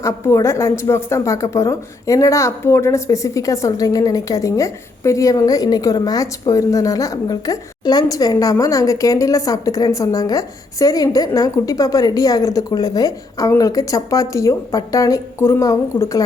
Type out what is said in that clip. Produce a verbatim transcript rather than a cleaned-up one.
அப்புவோட lunch box தான் பார்க்க போகிறோம். என்னடா அப்புவோடன்னு ஸ்பெசிஃபிக்காக சொல்கிறீங்கன்னு நினைக்காதீங்க. பெரியவங்க இன்றைக்கி ஒரு மேட்ச் போயிருந்தனால அவங்களுக்கு லஞ்ச் வேண்டாமா, நாங்கள் கேண்டீனில் சாப்பிட்டுக்கிறேன்னு சொன்னாங்க. சரின்ட்டு நான் குட்டி பாப்பா ரெடி ஆகிறதுக்குள்ளவே அவங்களுக்கு சப்பாத்தியும் பட்டாணி குருமாவும் கொடுக்கலாம்.